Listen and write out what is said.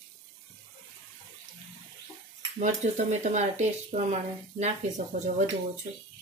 મરચું તમે તમારા ટેસ્ટ પ્રમાણે નાખી શકો છો, વધુ ઓછું.